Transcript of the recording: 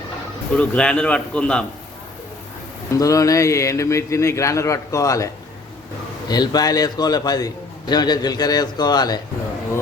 ఇప్పుడు గ్రైండర్ పట్టుకుందాం. అందులోనే ఈ ఎండుమిర్చిని గ్రైండర్ పట్టుకోవాలి. ఎల్లిపాయలు వేసుకోవాలి 10 చెంచాలు జీలకర్ర వేసుకోవాలి.